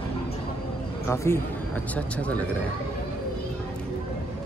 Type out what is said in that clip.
काफ़ी अच्छा अच्छा सा लग रहा है।